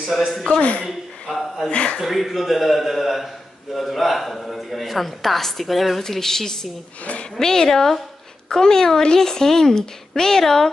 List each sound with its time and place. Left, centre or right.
0.0 s a man's voice: centre
0.5 s a woman's voice: left
2.0 s speech: centre